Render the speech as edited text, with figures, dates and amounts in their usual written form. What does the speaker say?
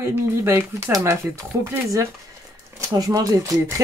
Émilie, bah écoute, ça m'a fait trop plaisir. Franchement, j'étais très